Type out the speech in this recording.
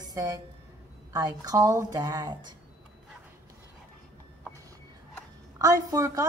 Said, "I call Dad." I forgot.